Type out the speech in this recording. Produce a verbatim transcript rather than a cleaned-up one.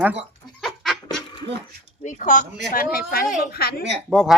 วิเคราะห์ฝันให้ฝันบ่ผัน บ่